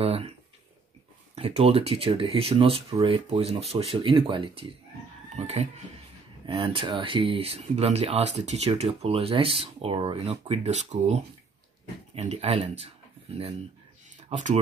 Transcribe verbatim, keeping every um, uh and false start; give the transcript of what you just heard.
Uh, he told the teacher that he should not spread poison of social inequality. Okay, and uh, he bluntly asked the teacher to apologize or you know quit the school and the island. And then afterwards.